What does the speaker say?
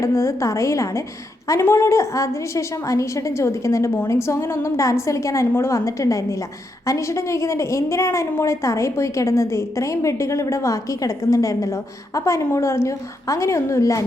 കിടന്നത് തറയിലാണ്. അനുമോളോട് അതിനുശേഷം അനീഷേട്ടൻ ചോദിക്കുന്നുണ്ട്, മോർണിംഗ് സോങ്ങിനൊന്നും ഡാൻസ് കളിക്കാൻ അനുമോൾ വന്നിട്ടുണ്ടായിരുന്നില്ല. അനീഷേട്ടൻ ചോദിക്കുന്നുണ്ട്, എന്തിനാണ് അനുമോളെ തറയിൽ പോയി കിടന്നത്, ഇത്രയും ബെഡുകൾ ഇവിടെ ബാക്കി കിടക്കുന്നുണ്ടായിരുന്നല്ലോ. അപ്പോൾ അനുമോൾ പറഞ്ഞു, അങ്ങനെയൊന്നുമില്ല.